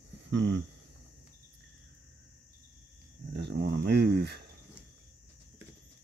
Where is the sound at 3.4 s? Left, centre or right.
Right.